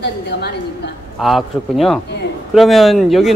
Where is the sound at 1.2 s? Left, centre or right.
Centre.